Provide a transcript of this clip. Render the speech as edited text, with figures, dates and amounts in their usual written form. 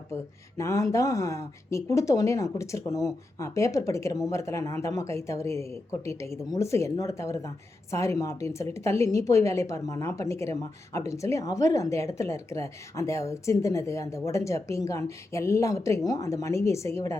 தப்பு, நான் தான் நீ கொடுத்த உடனே நான் குடிச்சிருக்கணும். பேப்பர் படிக்கிற மும்முரத்தில் நான் தாம்மா கை தவறி கொட்டிட்டேன், இது முழுசு என்னோட தவறு தான், சாரிம்மா அப்படின்னு சொல்லிட்டு தள்ளி நீ போய் வேலையை பாரும்மா, நான் பண்ணிக்கிறேம்மா அப்படின்னு சொல்லி அவர் அந்த இடத்துல இருக்கிற அந்த சிந்தினது, அந்த உடஞ்ச பீங்கான் எல்லாவற்றையும் அந்த மனைவியை செய்ய விடாத.